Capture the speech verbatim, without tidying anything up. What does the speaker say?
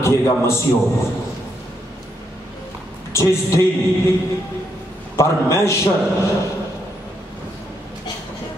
रखिएगा मसीहों, जिस दिन परमेश्वर।